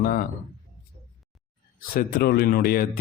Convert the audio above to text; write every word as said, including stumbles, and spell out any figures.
செத்ரோலினுடைய.